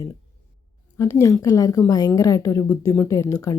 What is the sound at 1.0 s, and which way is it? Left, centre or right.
A woman's voice, centre.